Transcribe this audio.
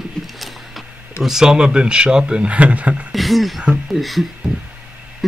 Osama bin Shopping.